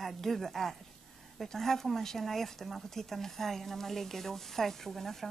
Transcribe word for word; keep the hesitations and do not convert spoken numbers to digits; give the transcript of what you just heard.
Här du är. Utan här får man känna efter, man får titta med färgerna, man lägger då färgproverna fram.